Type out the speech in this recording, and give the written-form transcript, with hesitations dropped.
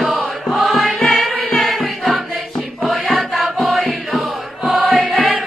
Oi, lerui, lerui, Doamne, și poiata boilor. Oi, lerui.